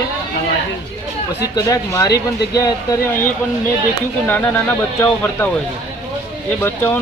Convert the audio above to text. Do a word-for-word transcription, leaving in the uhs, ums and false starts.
પછી કદાચ મારી પણ જગ્યાએ અત્યારે અહીંયા પણ મેં દેખ્યું કે નાના નાના બચ્ચાઓ ફરતા હોય છે. એ બચ્ચાઓ.